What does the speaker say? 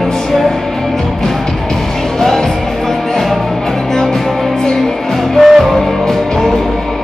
No shirt, no pocket, just us, you find out. Other than that, we don't wanna tell you how. Oh, oh.